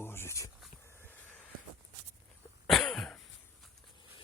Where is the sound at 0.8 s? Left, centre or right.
Centre.